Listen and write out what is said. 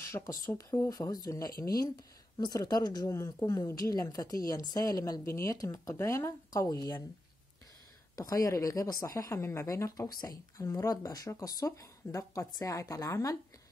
أشرق الصبح فهزوا النائمين، مصر ترجو منكم جيلا فتيا سالم البنية مقداما قويا. تخير الإجابة الصحيحة مما بين القوسين. المراد بأشرق الصبح دقت ساعة العمل.